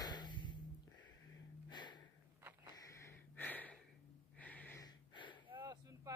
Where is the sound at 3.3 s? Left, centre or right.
Left.